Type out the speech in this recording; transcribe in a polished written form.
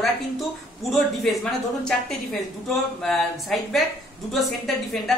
ওরা কিন্তু পুরো ডিফেন্স, মানে ধরুন চারটে ডিফেন্স, দুটো সাইড ব্যাক, দুটো সেন্টার ডিফেন্ডার।